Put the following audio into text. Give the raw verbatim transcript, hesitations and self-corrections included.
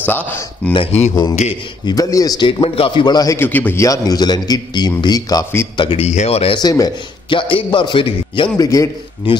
हिस्सा नहीं होंगे। वेल, ये स्टेटमेंट काफी बड़ा है क्योंकि भैया न्यूजीलैंड की टीम भी काफी तगड़ी है और ऐसे में क्या एक बार फिर यंग ब्रिगेड।